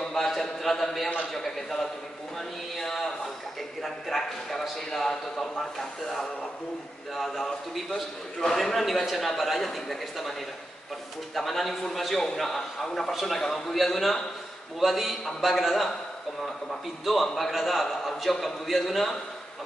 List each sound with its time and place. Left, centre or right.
0.1 s a sound: centre
1.3 s speech: centre
7.2 s a man's voice: centre
7.9 s speech: centre
8.5 s a man's voice: centre
11.3 s a man's voice: centre
14.8 s a man's voice: centre
17.0 s a man's voice: centre